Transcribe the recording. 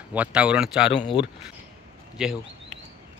वातावरण चारों ओर। जय हो।